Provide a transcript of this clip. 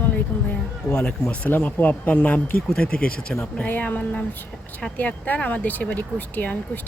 আলাইকুম ভাইয়া। ওয়ালাইকুম আসসালাম। আপু, আপনার নাম কি, কোথায় থেকে এসেছেন আপনি? ভাইয়া, আমার নাম সাথী আক্তার, আমার দেশের বাড়ি কুষ্টিয়া। আমি কুষ্টিয়া।